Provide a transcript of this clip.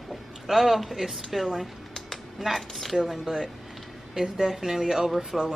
Oh, it's spilling. Not spilling, but it's definitely overflowing.